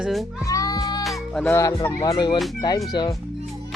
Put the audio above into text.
અને હાલ રમવાનો એવો ટાઈમ છે.